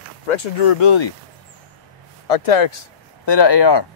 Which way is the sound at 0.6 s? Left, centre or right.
Left.